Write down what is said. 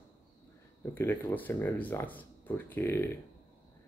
Eu queria que você me avisasse, porque